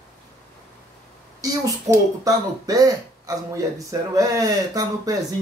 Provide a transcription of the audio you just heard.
E os cocos tá no pé? As mulheres disseram, é, tá no pezinho.